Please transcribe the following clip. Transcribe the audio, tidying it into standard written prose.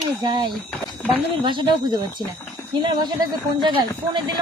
যাই, বান্ধবীর বাসাটাও খুঁজে পাচ্ছি না। নীলার বাসাটা যে কোন জায়গায়, ফোনে দিলাম।